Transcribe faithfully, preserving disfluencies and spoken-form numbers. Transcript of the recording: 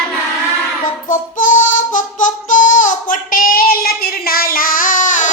పొప్పొప్పో పొప్పొప్పో పొట్టేళ్ళ తిరునాళ.